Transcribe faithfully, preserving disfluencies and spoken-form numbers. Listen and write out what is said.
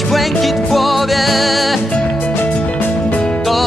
Błękit w głowie. To